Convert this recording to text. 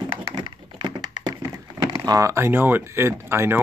I know